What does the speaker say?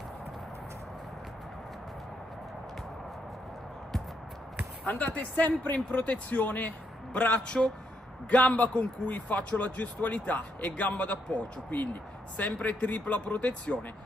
Andate sempre in protezione, braccio, gamba con cui faccio la gestualità e gamba d'appoggio, quindi sempre tripla protezione.